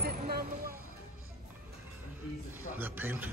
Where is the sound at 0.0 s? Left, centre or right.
Right.